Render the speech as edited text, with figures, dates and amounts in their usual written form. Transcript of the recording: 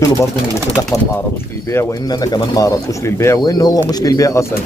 له برضه ان الأستاذ أحمد ما عرضوش للبيع، وان أنا كمان ما عرضتوش للبيع، وان هو مش للبيع أصلا.